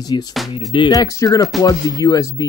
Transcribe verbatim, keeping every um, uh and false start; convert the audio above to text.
Easiest for me to do. Next, you're gonna plug the U S B